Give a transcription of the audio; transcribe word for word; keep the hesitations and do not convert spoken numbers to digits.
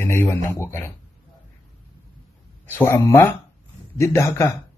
Na yi wannan ƙoƙarin. So amma duk da haka.